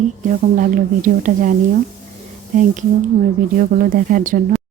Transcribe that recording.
কীরকম লাগলো ভিডিওটা জানিও। Thank you আমার ভিডিওগুলো দেখার জন্য।